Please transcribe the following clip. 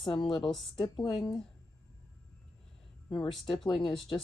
Some little stippling. Remember, stippling is just